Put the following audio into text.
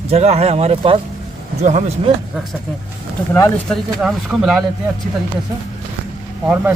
जगह है हमारे पास जो हम इसमें रख सकें। तो फिलहाल इस तरीके से हम इसको मिला लेते हैं अच्छी तरीके से। और मैं